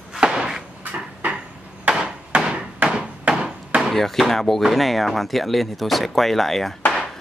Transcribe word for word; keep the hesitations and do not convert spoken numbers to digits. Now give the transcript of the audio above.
Thì khi nào bộ ghế này hoàn thiện lên thì tôi sẽ quay lại.